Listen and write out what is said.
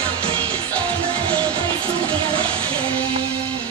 Please,